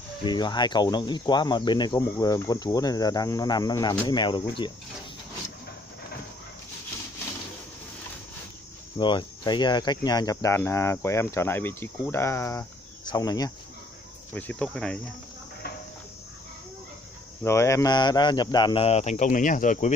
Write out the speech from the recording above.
Vì hai cầu nó ít quá mà bên này có một con chúa này là đang nằm nẫy mèo rồi quý anh chị ạ. Rồi cái cách nhập đàn của em trở lại vị trí cũ đã xong rồi nhé. Về tiếp tục cái này nhé. Rồi em đã nhập đàn thành công rồi nhé. Rồi quý vị.